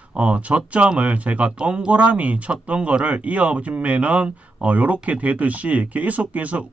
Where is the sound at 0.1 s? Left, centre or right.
Right.